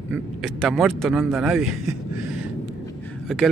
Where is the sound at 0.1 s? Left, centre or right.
Centre.